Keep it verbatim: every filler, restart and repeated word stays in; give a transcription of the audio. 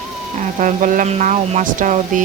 তো আমি বললাম না, ও মাছটাও দিয়ে।